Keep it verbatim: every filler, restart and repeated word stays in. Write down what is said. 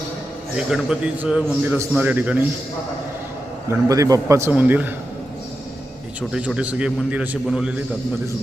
हे गणपतीचं मंदिर असणार या ठिकाणी, गणपती बाप्पाचं मंदिर. हे छोटे छोटे सगळे मंदिर असे बनवलेले आहेत आतमध्ये सुद्धा.